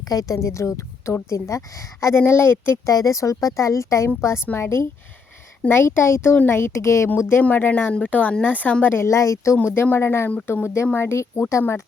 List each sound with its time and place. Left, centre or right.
0.1 s a woman's voice: left
0.3 s a woman's voice: left
2.1 s speech: left
2.9 s a woman's voice: left
6.8 s a woman's voice: left
7.2 s speech: left
7.4 s speech: left
8.9 s a woman's voice: left
10.0 s speech: left